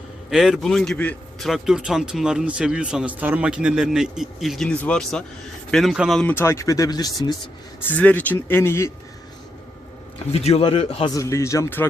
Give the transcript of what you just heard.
Eğer bunun gibi traktör tanıtımlarını seviyorsanız, tarım makinelerine ilginiz varsa benim kanalımı takip edebilirsiniz. Sizler için en iyi videoları hazırlayacağım.